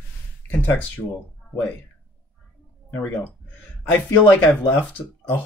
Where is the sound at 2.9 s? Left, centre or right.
Left.